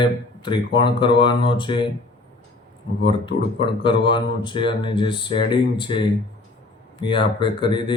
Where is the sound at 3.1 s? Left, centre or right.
Centre.